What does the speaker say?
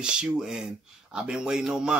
Shoe, and I've been waiting on mine.